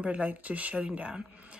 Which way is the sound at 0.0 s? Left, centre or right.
Right.